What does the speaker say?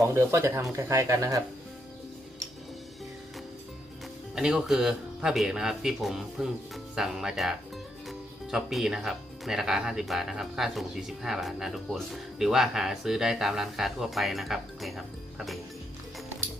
ของเดิมก็จะทำคล้ายๆกันนะครับ อันนี้ก็คือผ้าเบรกนะครับ ที่ผมเพิ่งสั่งมาจาก Shopee นะครับ ในราคา 50 บาทนะครับ ค่าส่ง 45 บาทนะทุกคน หรือว่าหาซื้อได้ตามร้านค้าทั่วไปนะครับนี่ครับผ้าเบรก